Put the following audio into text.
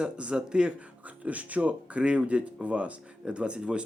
За тих, що кривдять вас. 28.